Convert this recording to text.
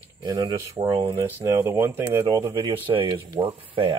And I'm just swirling this. Now, the one thing that all the videos say is work fast.